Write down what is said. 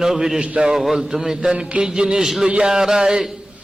ফিরিস্তা অকল, তুমিতাইন কি জিনিস লইয়া আরায়?